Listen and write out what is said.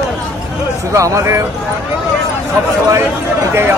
শুধু আমাদের সবসময় এটাই।